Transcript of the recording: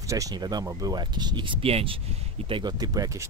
Wcześniej wiadomo, było jakieś X5 i tego typu jakieś.